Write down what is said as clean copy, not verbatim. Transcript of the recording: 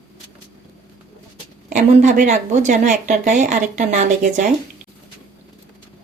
এমনভাবে রাখবো যেন একটার গায়ে আরেকটা না লেগে যায়।